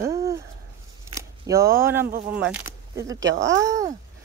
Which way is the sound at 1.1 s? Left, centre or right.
Centre.